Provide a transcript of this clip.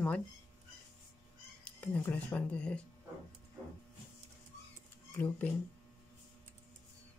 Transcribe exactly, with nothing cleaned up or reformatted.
Mod. Open and close parenthesis. Blue pen.